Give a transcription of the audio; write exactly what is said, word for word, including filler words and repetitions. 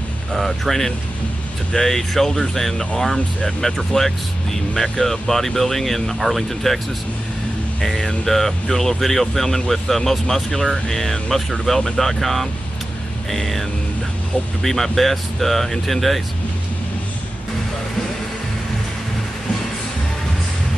Uh, training today, shoulders and arms at Metroflex, the mecca of bodybuilding in Arlington, Texas, and uh, doing a little video filming with uh, Most Muscular and muscular development dot com, and hope to be my best uh, in ten days.